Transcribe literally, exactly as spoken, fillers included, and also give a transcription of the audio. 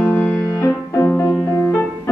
(no speech)